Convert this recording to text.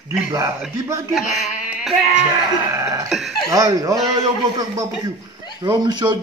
Du bas, du bas, du bas. Allez, allez, on va faire barbecue. Oh, monsieur.